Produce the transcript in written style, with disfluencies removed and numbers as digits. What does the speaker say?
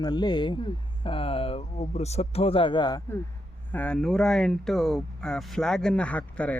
ನಲ್ಲಿ ಒಬ್ಬರು ಸತ್ತು ಹೋದಾಗ 108 ಫ್ಲ್ಯಾಗನ್ನು ಹಾಕ್ತಾರೆ.